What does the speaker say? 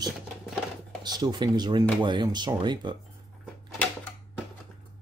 Still fingers are in the way, I'm sorry, but.